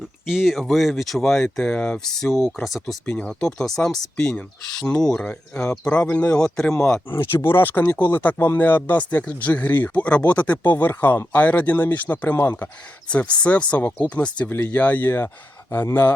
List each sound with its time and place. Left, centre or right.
0.3 s speech: centre
7.1 s speech: left
13.1 s speech: centre